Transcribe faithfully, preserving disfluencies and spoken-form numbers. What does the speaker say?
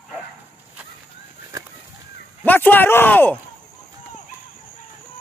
Basuaro.